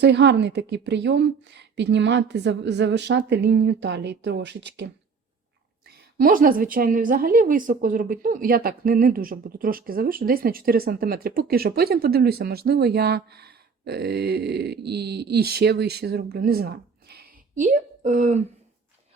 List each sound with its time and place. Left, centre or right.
0.0 s a woman's voice: right
6.1 s a woman's voice: right